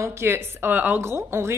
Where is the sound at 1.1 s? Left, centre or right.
Right.